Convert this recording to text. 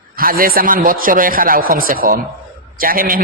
हाँ, जे सामान বৎসরো একরাও কমসে কম, চাহে।